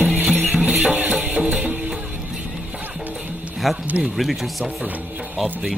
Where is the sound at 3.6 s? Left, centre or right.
Centre.